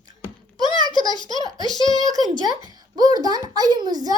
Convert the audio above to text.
Bunu arkadaşlar ışığı yakınca buradan ayımıza.